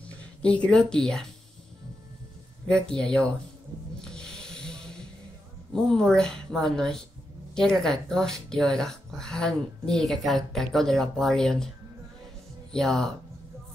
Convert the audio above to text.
Niin glögiä. Glögiä, joo. Mummulle mä annoin kerkäastioita, kun hän niitä käyttää todella paljon. Ja.